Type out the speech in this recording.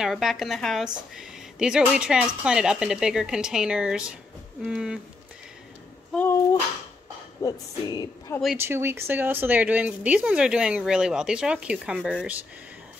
Now we're back in the house. These are what we transplanted up into bigger containers. Oh, let's see, probably 2 weeks ago. So these ones are doing really well. These are all cucumbers.